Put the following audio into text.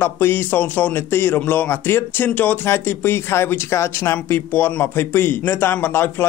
12:00 នាទីរំលងអាធ្រាត្រឈានចូលថ្ងៃទី2ខែវិច្ឆិកាឆ្នាំ2022នៅតាមបណ្ដោយផ្លូវ។